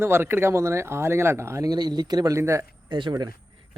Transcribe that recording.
Work എടുക്കാൻ പോകുന്നത് ആലിങ്ങലാട്ടോ. ആലിങ്ങൽ ഇല്ലിക്കൽ പള്ളിന്റെ ഏകദേശം ഇവിടെയാണ്.